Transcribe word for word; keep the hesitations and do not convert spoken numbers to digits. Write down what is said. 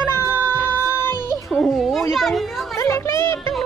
หน่อยโอ้โหอยู่ตรงต้นเล็กๆตรง